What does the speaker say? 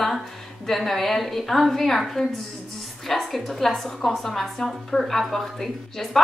De Noël et enlever un peu du stress que toute la surconsommation peut apporter. J'espère